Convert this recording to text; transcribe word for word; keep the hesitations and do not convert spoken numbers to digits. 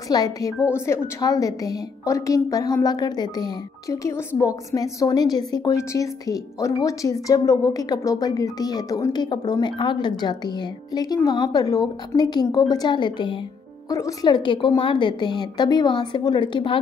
लाए थे वो उसे उछाल देते हैं और किंग पर हमला कर देते हैं, क्योंकि उस बॉक्स में सोने जैसी कोई चीज़ थी और वो चीज़ जब लोगों के कपड़ों पर गिरती है तो उनके कपड़ों में आग लग जाती है। लेकिन वहाँ पर लोग अपने किंग को बचा लेते हैं और उस लड़के को मार देते हैं। तभी वहाँ से वो लड़की भाग।